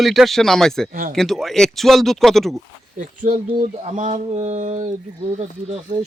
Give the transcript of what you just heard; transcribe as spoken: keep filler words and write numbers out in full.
Litre সে নামাইছে, হ্যাঁ। কিন্তু actual দুধ কতটুকু? অ্যাকচুয়াল দুধ আমার আহ, এই গরুটার দুধ আছে।